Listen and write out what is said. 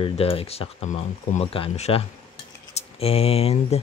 The exact amount kung magkano siya. And